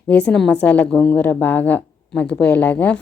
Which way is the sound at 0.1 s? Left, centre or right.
Centre.